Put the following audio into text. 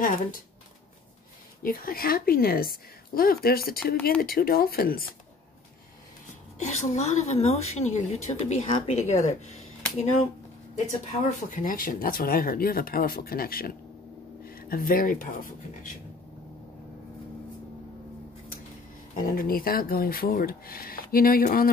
Haven't. You got happiness. Look, there's the two again, the two dolphins. There's a lot of emotion here. You two could be happy together. You know, it's a powerful connection. That's what I heard. You have a powerful connection. A very powerful connection. And underneath that, going forward, you know, you're on the